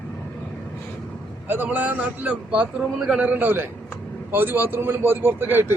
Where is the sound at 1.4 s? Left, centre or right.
Right.